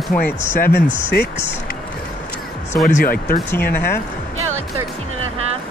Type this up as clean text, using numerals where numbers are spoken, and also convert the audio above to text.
0.76. So what is he, like 13 and a half? Yeah, like 13 and a half.